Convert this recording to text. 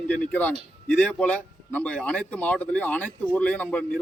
இங்கே நிற்கிறாங்க. இதே போல் நம்ம அனைத்து மாவட்டத்திலையும் அனைத்து ஊர்லேயும் நம்ம.